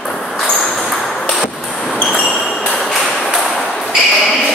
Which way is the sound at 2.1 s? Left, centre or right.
Left.